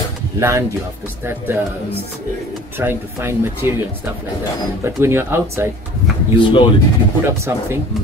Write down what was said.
land, you have to start trying to find material and stuff like that. But when you're outside, you Slowly. You put up something.